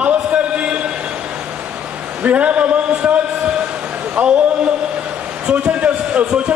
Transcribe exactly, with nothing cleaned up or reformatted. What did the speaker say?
Pavaskar ji. We have amongst us our own social just, uh, social.